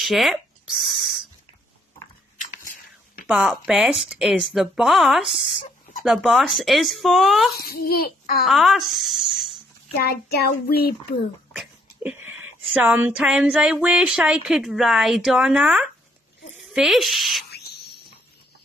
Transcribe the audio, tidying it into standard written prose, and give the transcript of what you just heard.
Ships. But best is the bus. The bus is for us. Dada wee book. Sometimes I wish I could ride on a fish.